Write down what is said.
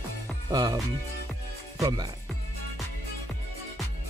from that.